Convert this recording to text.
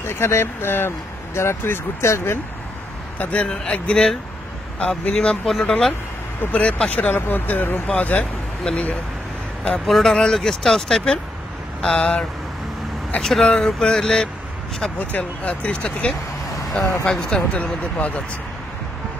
এখানে যারা টুরিস্ট ঘুরতে আসবেন তাদের একদিনের মিনিমাম $15, উপরে $500 পর্যন্ত রুম পাওয়া যায়। মানে $15 হলো গেস্ট হাউস টাইপের, আর $100-এর উপরে হলে সব হোটেল 30টা থেকে 5 স্টার হোটেলের মধ্যে পাওয়া যাচ্ছে।